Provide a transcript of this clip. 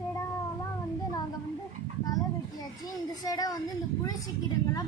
சைடெல்லாம் வந்து நாங்கள் வந்து களை வெட்டியாச்சு. இந்த சைடாக வந்து இந்த புளிச்சி கீரைங்கெல்லாம்.